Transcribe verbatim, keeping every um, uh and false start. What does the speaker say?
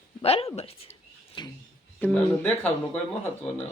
બરોબર છે. મને દેખાવનું કોઈ મહત્વ ના.